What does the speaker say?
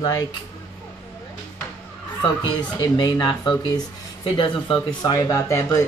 Like focus, it may not focus. If it doesn't focus, sorry about that. But